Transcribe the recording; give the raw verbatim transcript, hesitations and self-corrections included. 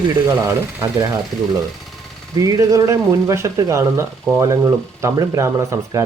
വീടുകളാണ് അഗ്രഹാരത്തിലുള്ളത്. വീടുകളുടെ മുൻവശത്ത് കാണുന്ന കോലങ്ങളും തമിഴ് ബ്രാഹ്മണ സംസ്കാര.